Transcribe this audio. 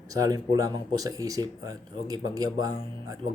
Salin po lamang po sa isip at huwag ipagyabang at huwag.